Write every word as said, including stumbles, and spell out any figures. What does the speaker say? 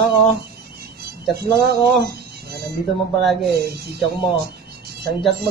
Ako. Chat mo lang ako. Ah, nandito man palagi, si Chok mo. Isang chat mo.